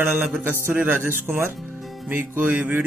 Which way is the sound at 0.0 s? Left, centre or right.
Right.